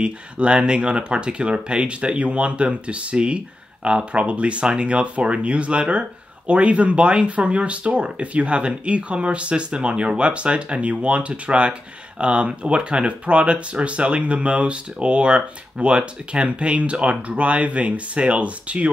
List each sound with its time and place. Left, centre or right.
0.0 s speech: right